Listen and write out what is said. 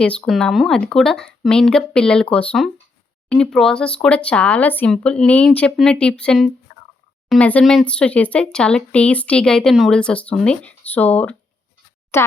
చేసుకుందాము. అది కూడా మెయిన్గా పిల్లల కోసం. దీని ప్రాసెస్ కూడా చాలా సింపుల్. నేను చెప్పిన టిప్స్ అండ్ మెజర్మెంట్స్తో చేస్తే చాలా టేస్టీగా అయితే నూడిల్స్ వస్తుంది. సో.